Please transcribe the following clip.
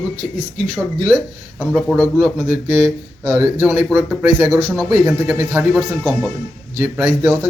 হচ্ছে স্ক্রিনশট দিলে আমরা প্রোডাক্টগুলো আপনাদেরকে, যেমন এই প্রোডাক্টের প্রাইস 1190, এখান থেকে আপনি 30% কম পাবেন, যে প্রাইস দেওয়া থাকবে।